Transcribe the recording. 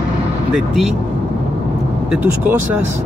De ti, de tus cosas.